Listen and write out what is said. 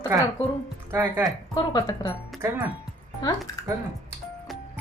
तक्रार करू? काय काय? करू का तक्रार? कर ना. हा. कर ना.